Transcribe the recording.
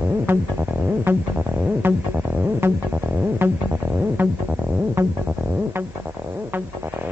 (no speech)